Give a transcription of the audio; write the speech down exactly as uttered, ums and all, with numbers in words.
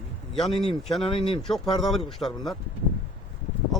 Yan ineyim, kenar ineyim. Çok perdalı bir kuşlar bunlar.